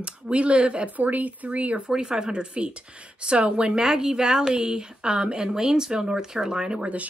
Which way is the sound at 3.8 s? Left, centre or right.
Centre.